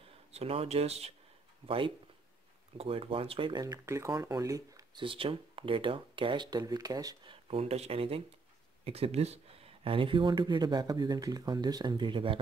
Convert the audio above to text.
So now just wipe, go advanced wipe and click on only system data cache, Dalvik cache, don't touch anything except this. And if you want to create a backup, you can click on this and create a backup.